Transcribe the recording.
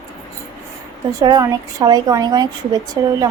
তো সবাইকে অনেক অনেক শুভেচ্ছা রইল।